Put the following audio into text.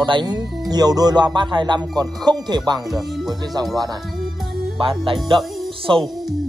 Đánh nhiều đôi loa bass 25 còn không thể bằng được với cái dòng loa này. Bass đánh đậm, sâu.